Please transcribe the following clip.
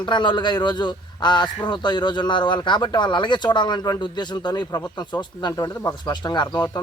అంటరానోళ్ళుగా ఈరోజు ఆ అస్పృహతో ఈరోజు ఉన్నారు వాళ్ళు. కాబట్టి వాళ్ళు అలాగే చూడాలన్నటువంటి ఉద్దేశంతో ఈ ప్రభుత్వం చూస్తుందటువంటిది మాకు స్పష్టంగా అర్థమవుతుంది.